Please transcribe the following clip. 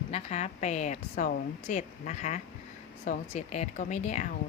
นะคะ827นะคะ27แอดก็ไม่ได้เอา